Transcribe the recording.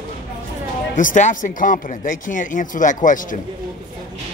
The staff's incompetent. They can't answer that question.